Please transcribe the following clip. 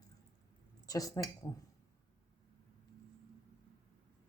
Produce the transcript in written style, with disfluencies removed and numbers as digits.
Чеснику.